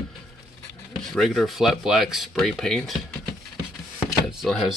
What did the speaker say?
Just regular flat black spray paint. It still has